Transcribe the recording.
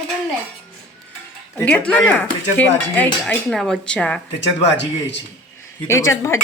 घेतलं ना. हे त्याच्यात भाजी घ्यायची. ऐक ऐक ना बच्चा. त्याच्यात भाजी घ्यायची इथं. याच्यात भाजी.